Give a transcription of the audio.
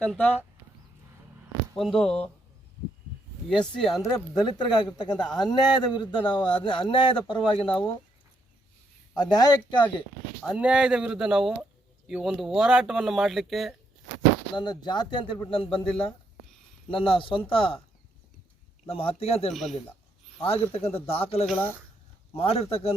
ಅಂತ ಒಂದು SC ಅಂದರೆ ದಲಿತರಿಗಾಗಿರ್ತಕ್ಕಂಥ ಅನ್ಯಾಯದ ವಿರುದ್ಧ ನಾವು, ಅನ್ಯಾಯದ ಪರವಾಗಿ ನಾವು, ಆ ನ್ಯಾಯಕ್ಕಾಗಿ ಅನ್ಯಾಯದ ವಿರುದ್ಧ ನಾವು ಈ ಒಂದು ಹೋರಾಟವನ್ನು ಮಾಡಲಿಕ್ಕೆ ನನ್ನ ಜಾತಿ ಅಂತ ಹೇಳ್ಬಿಟ್ಟು ನಾನು ಬಂದಿಲ್ಲ, ನನ್ನ ಸ್ವಂತ ನಮ್ಮ ಅತ್ತಿಗೆ ಅಂತ ಹೇಳಿ ಬಂದಿಲ್ಲ. ಆಗಿರ್ತಕ್ಕಂಥ ದಾಖಲೆಗಳ ಮಾಡಿರ್ತಕ್ಕಂಥ.